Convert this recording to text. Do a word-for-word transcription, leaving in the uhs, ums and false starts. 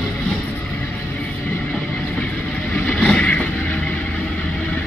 (no speech)